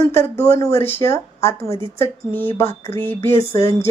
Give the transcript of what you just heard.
नंतर 2 वर्ष आतमध्ये चटणी, भाकरी, बेसन.